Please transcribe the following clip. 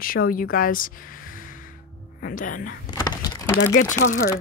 Show you guys. And then the guitar.